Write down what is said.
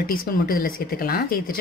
Teaspoon மட்டும் இதில் சேர்த்துக்கலாம். சேர்த்துட்டு